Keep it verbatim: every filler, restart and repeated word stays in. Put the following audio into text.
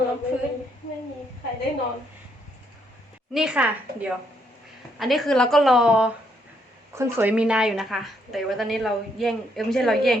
พื้นไม่มีใครได้นอน นี่ค่ะ เดี๋ยว อันนี้คือเราก็รอ คนสวยมีนาอยู่นะคะ แต่ว่าตอนนี้เราแย่งเออไม่ใช่เราแย่ง